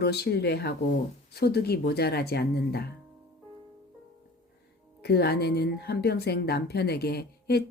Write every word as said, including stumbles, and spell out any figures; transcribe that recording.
신뢰하고 소득이 모자라지 않는다. 그 아내는 한평생 남편에게.